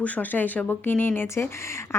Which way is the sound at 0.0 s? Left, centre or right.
Left.